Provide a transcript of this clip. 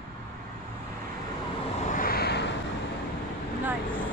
Nice.